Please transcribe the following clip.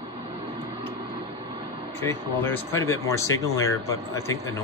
Okay, well, there's quite a bit more signal there, but I think the